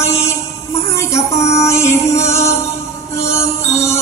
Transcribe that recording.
ไม่จะไปเธอ เอิงเอ